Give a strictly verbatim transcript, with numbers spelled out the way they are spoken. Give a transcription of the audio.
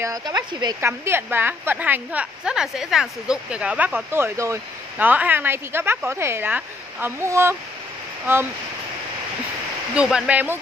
Các bác chỉ về cắm điện và vận hành thôi ạ. Rất là dễ dàng sử dụng, kể cả các bác có tuổi rồi. Đó, hàng này thì các bác có thể là uh, mua um, rủ bạn bè mua.